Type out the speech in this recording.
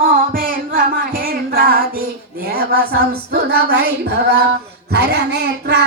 Upendra മഹേന്ദ്രാദി ദേവസംസ്തുത Vaibhav ഹരനേത്ര.